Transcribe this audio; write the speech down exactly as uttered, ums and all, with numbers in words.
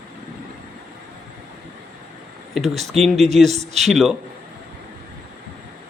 একটু skin disease ছিল।